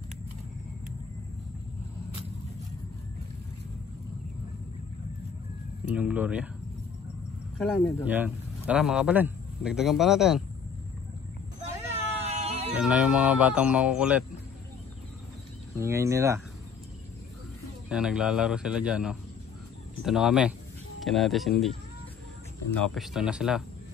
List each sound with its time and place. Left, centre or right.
5.9 s speech: centre
7.5 s speech: centre
11.9 s a sound: centre
12.7 s speech: centre
15.7 s speech: centre
17.8 s speech: centre
22.8 s speech: centre